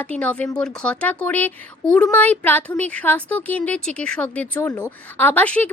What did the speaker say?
7 November ঘটা করে উরমাই প্রাথমিক স্বাস্থ্য কেন্দ্রের চিকিৎসকদের জন্য আবাসিক।